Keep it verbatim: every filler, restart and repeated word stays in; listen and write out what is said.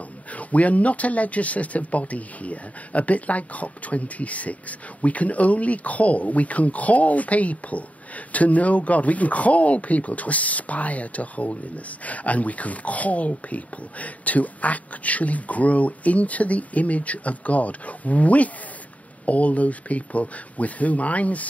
We are not a legislative body here, a bit like COP twenty-six. We can only call, we can call people to know God. We can call people to aspire to holiness, and we can call people to actually grow into the image of God with all those people with whom I'm